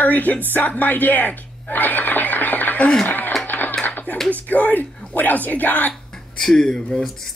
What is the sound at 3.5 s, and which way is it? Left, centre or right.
Music, left.